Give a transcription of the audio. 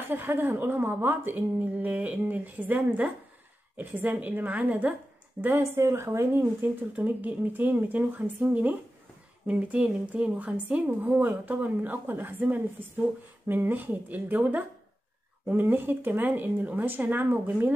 آخر حاجة هنقولها مع بعض ان الحزام ده، الحزام اللي معانا ده سعره حوالي 200 300 200 250 جنيه، من 200 ل 250، وهو يعتبر من أقوى الاحزمه اللي في السوق من ناحية الجودة، ومن ناحية كمان ان القماشه ناعمة وجميلة.